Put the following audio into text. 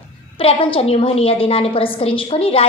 ప్రపంచ న్యూమోనియా దినాన్ని పురస్కరించుకుని.